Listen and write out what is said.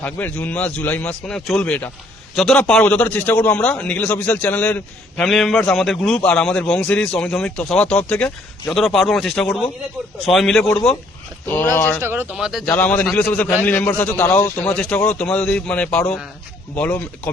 থাকবে জুন মাস, জুলাই মাস, মানে চলবে এটা। যতটা পারবো, যতটা চেষ্টা করবো আমরা নিখিলেশ অফিসিয়াল চ্যানেলের ফ্যামিলি মেম্বার্স, আমাদের গ্রুপ আর আমাদের বং সিরিজ, অমিত ভৌমিক, সবার তরফ থেকে যতটা পারবো আমরা চেষ্টা করবো, সবাই মিলে করবো। তো তোমরাও চেষ্টা করো, তোমাদের যারা আমাদের নিখিলেশ official family members আছে তারাও তোমরা চেষ্টা করো, তোমরা যদি মানে পারো বলো।